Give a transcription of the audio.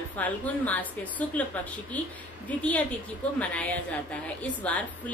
फाल्गुन मास के शुक्ल पक्ष की द्वितीय तिथि को मनाया जाता है। इस बार।